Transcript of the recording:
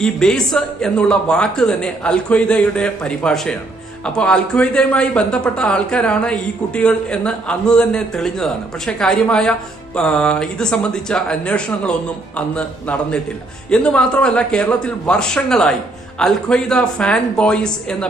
ഈ ബേസ് എന്നുള്ള വാക്ക് തന്നെ അൽ ഖ്വയ്ദയുടെ പരിഭാഷയാണ്. അപ്പോൾ അൽ ഖ്വയ്ദയുമായി ബന്ധപ്പെട്ട ആൾക്കാരാണ് ഈ കുട്ടികൾ എന്ന് അന്ന് തന്നെ തെളിഞ്ഞതാണ്. പക്ഷെ കാര്യമായ ഇത് സംബന്ധിച്ച അന്വേഷണങ്ങളൊന്നും അന്ന് നടന്നിട്ടില്ല. എന്ന് മാത്രമല്ല, കേരളത്തിൽ വർഷങ്ങളായി അൽ Qaeda fan boys എന്ന